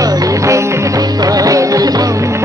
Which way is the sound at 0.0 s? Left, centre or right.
Right.